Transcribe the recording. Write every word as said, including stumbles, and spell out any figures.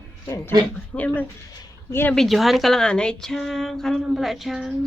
Yan, Chang. Yan man. Ginabidyohan ka lang, anay, Chang. Karon lang bala, Chang.